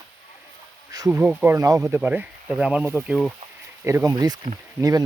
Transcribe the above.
শুভকর নাও হতে পারে, তবে আমার মতো কেউ এরকম রিস্ক নেবেন।